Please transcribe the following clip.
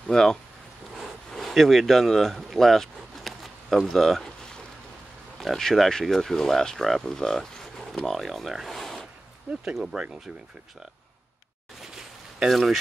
Well, if we had done the last of the, that should actually go through the last strap of the MOLLE on there. Let's take a little break and we'll see if we can fix that. And then let me